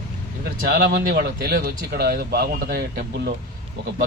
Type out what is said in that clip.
ఇక్కడ చాలామంది వాళ్ళకి తెలియదు, వచ్చి ఇక్కడ ఏదో బాగుంటుంది టెంపుల్లో ఒక.